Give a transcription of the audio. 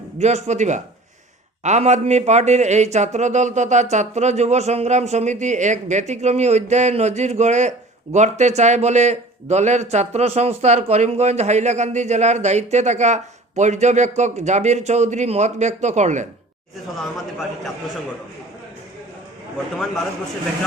বৃহস্পতিবার। আম আদমি পার্টির এই ছাত্রদল তথা ছাত্র যুব সংগ্রাম সমিতি এক ব্যতিক্রমী অধ্যায়ের নজির গড়তে চায় বলে দলের ছাত্র সংস্থার করিমগঞ্জ হাইলাকান্দি জেলার দায়িত্বে থাকা পর্যবেক্ষক জাবির চৌধুরী মত ব্যক্ত করলেন। হলো আম আদমি পার্টির ছাত্র সংগঠন। বর্তমান ভারতবর্ষের।